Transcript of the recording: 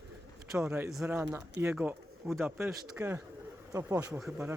Wczoraj z rana jego Budapesztkę. To poszło chyba.